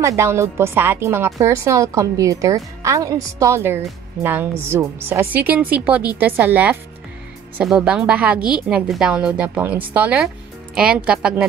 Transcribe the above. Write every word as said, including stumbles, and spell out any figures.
Ma-download po sa ating mga personal computer ang installer ng Zoom. So as you can see po dito sa left, sa babang bahagi, nagda-download na po ang installer. And kapag na